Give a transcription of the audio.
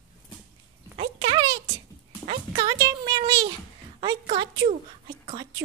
I got it! I got it, Millie! I got you! I got you.